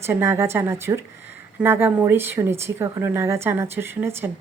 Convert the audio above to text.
হচ্ছে নাগা চানাচুর। নাগা মরিচ শুনেছি, কখনো নাগা চানাচুর শুনেছেন?